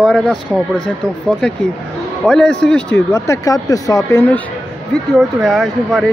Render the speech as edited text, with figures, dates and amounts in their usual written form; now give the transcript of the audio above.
Hora das compras, então foca aqui. Olha esse vestido, atacado, pessoal, apenas R$ 28 no varejo.